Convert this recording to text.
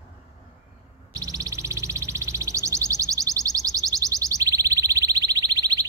(no speech)